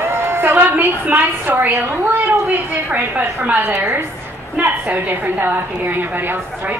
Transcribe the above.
So what makes my story a little bit different, but from others, not so different though after hearing everybody else's story.